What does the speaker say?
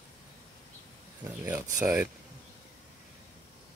And on the outside.